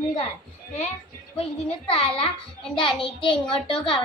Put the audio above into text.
അപ്പൊ ഇതിന് തല എന്റെ അനിയത്തി എങ്ങോട്ടോ.